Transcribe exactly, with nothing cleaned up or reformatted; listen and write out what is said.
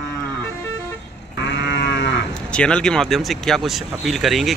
Channel के माध्यम से क्या कुछ अपील करेंगे?